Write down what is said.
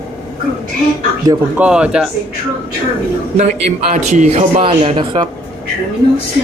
กรุงเทพอภิ เดี๋ยวผมก็จะ Central Terminal นั่ง MRT เข้าบ้านแล้วนะครับ Terminal.